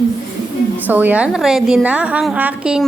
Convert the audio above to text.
So yan, ready na ang aking